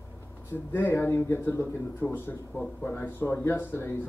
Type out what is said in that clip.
Today, I didn't get to look in the 206 book, but I saw yesterday's.